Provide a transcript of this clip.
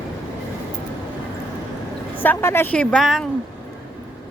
Saan ka na, Shibang?